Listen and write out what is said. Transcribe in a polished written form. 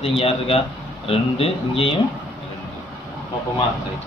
இங்கே யார் இருக்கா? 2, இங்கேயும் 2. பார்ப்போமா? ரைட்.